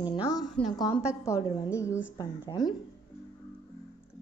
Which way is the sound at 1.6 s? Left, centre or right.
Centre.